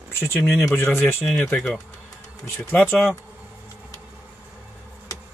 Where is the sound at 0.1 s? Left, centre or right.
Left.